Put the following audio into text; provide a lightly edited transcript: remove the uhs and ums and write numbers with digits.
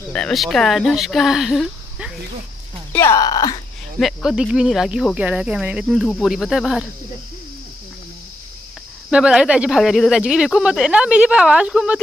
नमस्कार नमस्कार। या मेरे को दिख भी नहीं रहा कि हो क्या रहा है कैमरे में, इतनी धूप हो रही पता है बाहर। मैं बता रही ताई जी भाग जा रही हूँ, ताई जी मेरे को मत ना, मेरी आवाज को मत।